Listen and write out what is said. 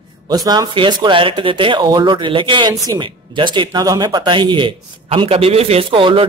उसमें हम फेस को डायरेक्ट देते हैं ओवरलोड रिले के एनसी में। जस्ट इतना तो हमें पता ही है, हम कभी भी फेस को ओवरलोड।